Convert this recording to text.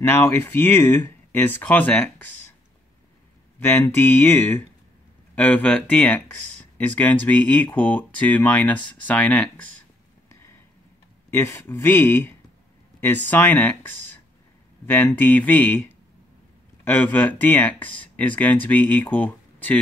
Now if u is cos x, then du over dx is going to be equal to minus sine x. If v is sine x, then dv over dx is going to be equal to